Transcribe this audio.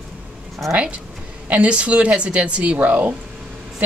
All right? And this fluid has a density rho.